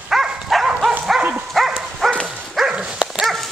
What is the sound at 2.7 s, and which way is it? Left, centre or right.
Dog, centre.